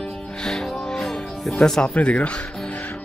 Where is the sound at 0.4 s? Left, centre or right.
Centre.